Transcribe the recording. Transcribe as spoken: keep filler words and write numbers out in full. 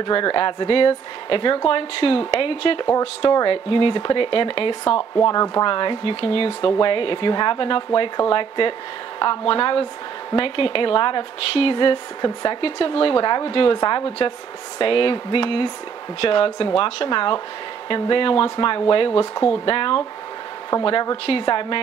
Refrigerator as it is. If you're going to age it or store it, you need to put it in a saltwater brine. You can use the whey if you have enough whey collected. Um, when I was making a lot of cheeses consecutively, what I would do is I would just save these jugs and wash them out, and then once my whey was cooled down from whatever cheese I made,